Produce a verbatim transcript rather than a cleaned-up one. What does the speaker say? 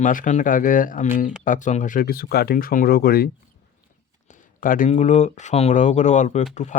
মাসখানেক আগে আমি পাকচং ঘাসের কিছু কাটিং সংগ্রহ করি। কাটিংগুলো সংগ্রহ করে অল্প একটু।